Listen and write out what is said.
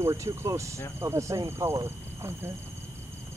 We're too close of the same color. Okay.